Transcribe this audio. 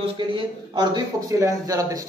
दोष के लिए, और द्विपक्षीय लेंस जरा दृष्टि।